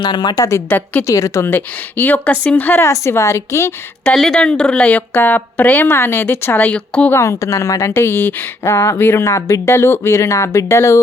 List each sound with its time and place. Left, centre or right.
0.0 s speech: left
1.0 s a woman's voice: left
1.5 s speech: left
2.8 s a woman's voice: left
4.1 s speech: centre; by 6.7 s left
6.7 s a woman's voice: centre
7.1 s a woman's voice: left
7.9 s speech: left
8.6 s speech: left